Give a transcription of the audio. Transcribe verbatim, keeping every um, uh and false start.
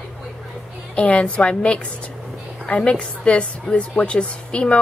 And so I mixed, I mixed this, which is Fimo.